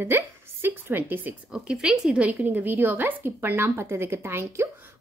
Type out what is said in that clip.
626. Okay friends, இது வரைக்கும் நீங்கள் வீடியோவை ஸ்கிப் பண்ணாமல் பார்த்ததுக்கு thank you.